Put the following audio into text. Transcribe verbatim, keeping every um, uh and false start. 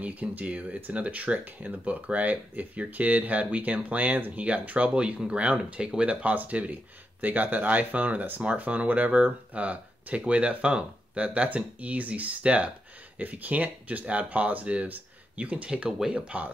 You can do, it's another trick in the book, right? If your kid had weekend plans and he got in trouble, you can ground him, take away that positivity. If they got that iPhone or that smartphone or whatever, uh, take away that phone. That, that's an easy step. If you can't just add positives, you can take away a positive.